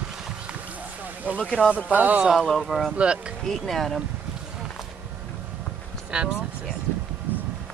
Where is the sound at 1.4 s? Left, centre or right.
Left.